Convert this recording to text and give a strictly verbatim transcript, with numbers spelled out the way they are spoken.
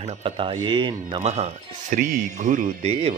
గణపతాయే నమః. శ్రీ గురుదేవ.